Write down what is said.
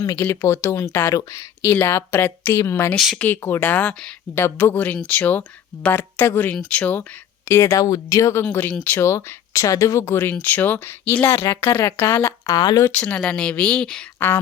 మిగిలిపోతూ ఉంటారు. ఇలా ప్రతి మనిషికి కూడా డబ్బు గురించో, భర్త గురించో, లేదా ఉద్యోగం గురించో, చదువు గురించో ఇలా రకరకాల ఆలోచనలు అనేవి ఆ.